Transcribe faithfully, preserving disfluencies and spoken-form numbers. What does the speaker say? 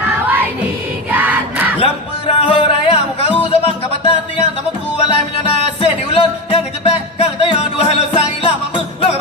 Lam perahu raya muka u sabang kapatan tiang tamaku walai menyona se di ulun yang kejepek kang tayo dua halo sailah mamu.